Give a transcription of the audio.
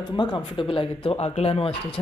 ತುಂಬ ಕಂಫರ್ಟಬಲ್ ಆಗಿತ್ತು, ಅಗಲನೂ ಅಷ್ಟೇ.